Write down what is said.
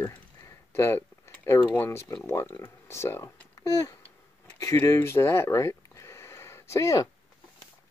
That everyone's been wanting. So, kudos to that, right? So yeah.